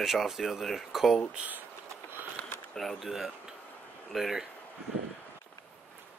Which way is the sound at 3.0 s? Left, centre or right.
Centre.